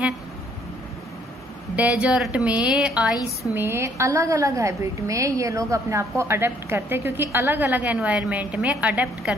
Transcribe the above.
हैं। डेजर्ट में, आइस में, अलग अलग हैबिट में ये लोग अपने आप को अडेप्ट करते हैं, क्योंकि अलग अलग एनवायरनमेंट में अडेप्ट करने।